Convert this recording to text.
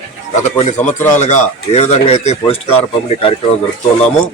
గత కొన్ని సంవత్సరాలుగా ఏ విధంగా అయితే పౌష్టికాహార పంపిణీ కార్యక్రమం జరుపుతున్నామో.